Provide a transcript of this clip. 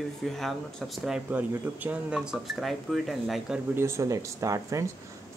If you have not subscribed to our YouTube channel, then subscribe to it and like our video. So let's start, friends.